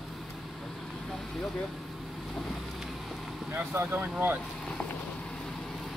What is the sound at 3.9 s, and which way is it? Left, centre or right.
Speech, right.